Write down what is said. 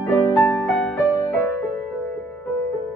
(no speech)